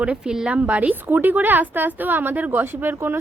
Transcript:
করে ফিরলাম বাড়ি। স্কুটি করে আস্তে আস্তেও আমাদের গসিপের কোনো